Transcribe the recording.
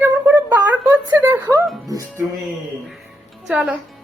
কেমন করে বার করছে দেখো। দুষ্টুমি। চলো।